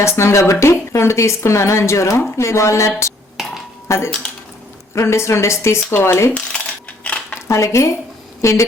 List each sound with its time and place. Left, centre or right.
0.0 s a woman's voice: left
5.9 s speech: left
7.0 s dishes: left
7.4 s speech: left